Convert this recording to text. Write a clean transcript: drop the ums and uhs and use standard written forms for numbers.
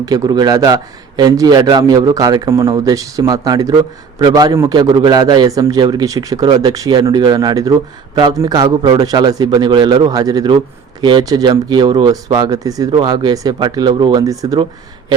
ಮುಖ್ಯ ಗುರುಗಳಾದ ಎನ್ಜಿ ಯಡ್ರಾಮಿ ಅವರು ಕಾರ್ಯಕ್ರಮವನ್ನು ಉದ್ದೇಶಿಸಿ ಮಾತನಾಡಿದರು. ಪ್ರಭಾರಿ ಮುಖ್ಯ ಗುರುಗಳಾದ ಎಸ್ಎಂಜಿ ಅವರಿಗೆ ಶಿಕ್ಷಕರು ಅಧ್ಯಕ್ಷೀಯ ನುಡಿಗಳನ್ನಾಡಿದರು. ಪ್ರಾಥಮಿಕ ಹಾಗೂ ಪ್ರೌಢಶಾಲಾ ಸಿಬ್ಬಂದಿಗಳೆಲ್ಲರೂ ಹಾಜರಿದ್ದರು. ಕೆಎಚ್ ಜಂಬ್ಗಿ ಅವರು ಸ್ವಾಗತಿಸಿದರು ಹಾಗೂ ಎಸ್ಎ ಪಾಟೀಲ್ ಅವರು ವಂದಿಸಿದರು.